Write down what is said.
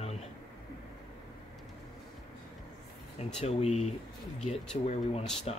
Until we get to where we want to stop.